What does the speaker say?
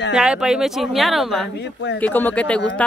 Ya después ahí me chismearon, va. Que como que te gustaba.